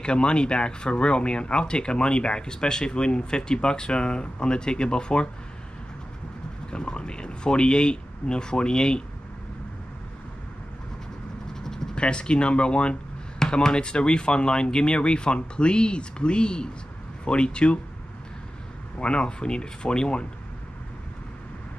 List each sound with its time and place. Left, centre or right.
0.0 s speech: left
6.7 s speech: left
11.6 s a sound: centre
11.9 s speech: left
13.4 s speech: centre
18.9 s speech: left